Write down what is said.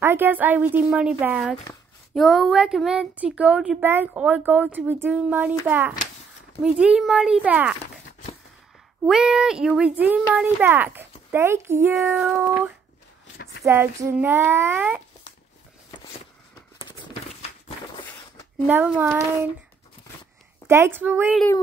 I guess I redeem money back. You recommend to go to bank or go to redeem money back? Redeem money back. Where you redeem money back? Thank you, said Jeanette. Never mind. Thanks for reading.